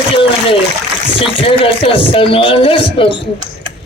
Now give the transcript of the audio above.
त्यामध्ये शिक्षकाचा सन्मानच होतो.